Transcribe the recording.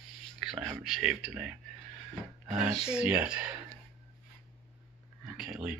Actually, I haven't shaved today. That's yet. Okay, leave.